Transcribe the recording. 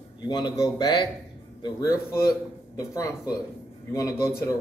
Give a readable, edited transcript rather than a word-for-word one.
You want to go back, the rear foot, the front foot. You want to go to the